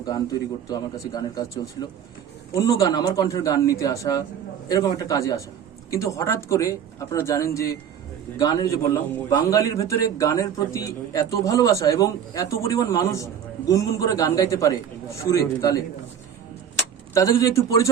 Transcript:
গান তৈরি করতো, আমার কাছে গানের কাজ চলছিল, অন্য গান, আমার কণ্ঠের গান নিতে আসা, এরকম একটা কাজে আসা। কিন্তু হঠাৎ করে আপনারা জানেন যে গানের, যে বললাম, বাঙালির ভেতরে গানের প্রতি এত ভালোবাসা এবং এত পরিমাণ মানুষ গুনগুন করে গান গাইতে পারে সুরে তালে, তাদেরকে যদি একটু পরিচয়।